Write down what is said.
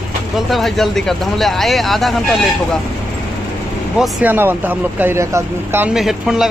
बोलते भाई जल्दी कर दो, हम बोले आए आधा घंटा लेट होगा। बहुत सियाना बनता हम लोग का एरिया का आदमी, कान में हेडफोन लगा।